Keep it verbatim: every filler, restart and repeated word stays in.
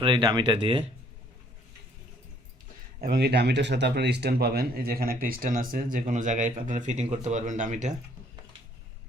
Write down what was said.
এই ডামিটা দিয়ে। এবং এই ডামিটার সাথে আপনারা স্ট্যান্ড পাবেন। এই যে এখানে একটা স্ট্যান্ড আছে, যে কোনো জায়গায় আপনারা ফিটিং করতে পারবেন ডামিটা।